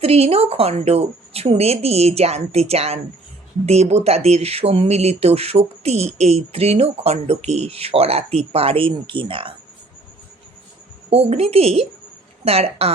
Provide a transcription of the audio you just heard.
তৃণখণ্ড ছুঁড়ে দিয়ে জানতে চান দেবতাদের সম্মিলিত শক্তি এই তৃণখণ্ডকে সরাতে পারেন কি না। অগ্নিদেব তাঁর।